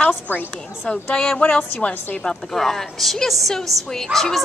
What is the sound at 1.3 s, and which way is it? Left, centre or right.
Speech, left.